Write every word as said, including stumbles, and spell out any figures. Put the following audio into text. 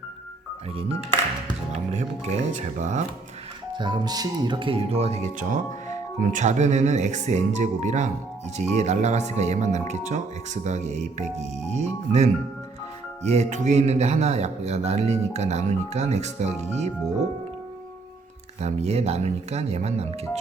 알겠니? 자, 이제 마무리 해볼게. 잘 봐. 자, 그럼 식이 이렇게 유도가 되겠죠? 그러면 좌변에는 xn제곱이랑 이제 얘 날라갔으니까 얘만 남겠죠? x 더하기 a 빼기 이는 얘 두 개 있는데 하나 약, 날리니까 나누니까 x 더하기 이 목, 그 다음 얘 나누니까 얘만 남겠죠.